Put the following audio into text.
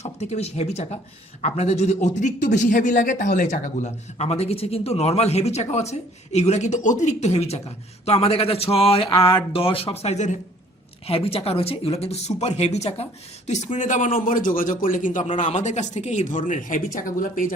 সব থেকে বেশি হেভি চাকা। আপনাদের যদি অতিরিক্ত বেশি হেভি লাগে তাহলে এই চাকাগুলো। আমাদের কাছে কিন্তু নর্মাল হেভি চাকাও আছে, এগুলো কিন্তু অতিরিক্ত হেভি চাকা। তো আমাদের কাছে 6, 8, 10 সব সাইজের হেভি চাকা রয়েছে, এগুলো কিন্তু সুপার হেভি চাকা। তো স্ক্রিনে দেওয়া নম্বরে যোগাযোগ করলে কিন্তু আপনারা আমাদের কাছ থেকে এই ধরনের হেভি চাকাগুলো পেয়ে যাবেন।